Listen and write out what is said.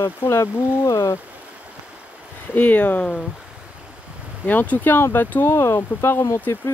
Pour la boue. Et en tout cas en bateau, on peut pas remonter plus.